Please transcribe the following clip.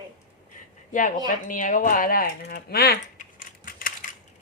ยากกว่าแฟตเนียก็ว่าได้นะครับ มา